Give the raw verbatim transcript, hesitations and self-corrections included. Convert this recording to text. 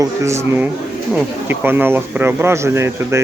Жовтизну, ну, типу аналог Преображення і так далі.